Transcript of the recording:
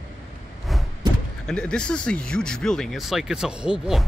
And this is a huge building. It's like it's a whole block.